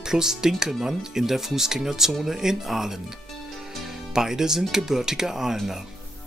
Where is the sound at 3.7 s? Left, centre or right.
Centre.